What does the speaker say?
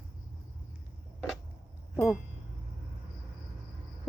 Oh.